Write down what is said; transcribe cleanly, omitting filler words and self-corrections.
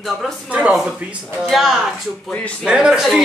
Dobro smo. Trebamo potpisati. Ja ću potpisati. Ne moraš ti.